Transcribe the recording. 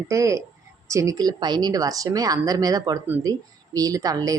అంటే చినుకుల పైనుండి వర్షమే అందరి మీద పడుతుంది, వీళ్ళు తడలేదు.